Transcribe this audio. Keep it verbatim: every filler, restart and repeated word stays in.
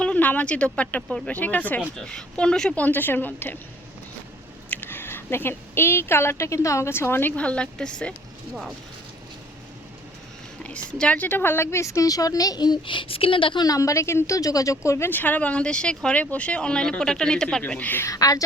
হলো নামাজি দোপাট্টা পড়বে, ঠিক আছে? পনেরোশো পঞ্চাশের মধ্যে। দেখেন, এই কালারটা কিন্তু আমার কাছে অনেক ভালো লাগতেছে। Wow, nice. যার যেটা ভালো লাগবে স্ক্রিনশট নিয়ে স্ক্রিনে দেখানো নাম্বারে কিন্তু যোগাযোগ করবেন। সারা বাংলাদেশে ঘরে বসে অনলাইনে প্রোডাক্টটা নিতে পারবেন। আর।